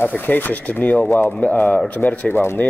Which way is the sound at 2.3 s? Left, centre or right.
Left.